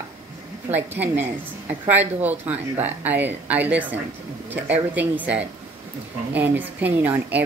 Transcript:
For like 10 minutes. I cried the whole time, but I listened to everything he said and his opinion on